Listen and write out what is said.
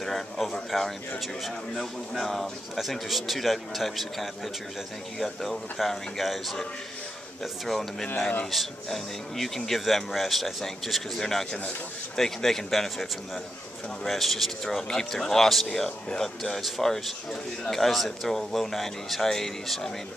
That aren't overpowering pitchers. I think there's two types of kind of pitchers. I think you got the overpowering guys that throw in the mid-90s, and you can give them rest, I think, just because they're not going to, they can benefit from the rest just to throw, keep their velocity up. Yeah. But as far as guys that throw low 90s, high 80s, I mean,